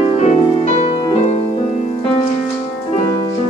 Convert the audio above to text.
(no speech)